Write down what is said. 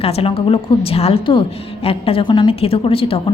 কাঁচা লঙ্কাগুলো খুব ঝাল তো, একটা যখন আমি থেতো করেছি তখন।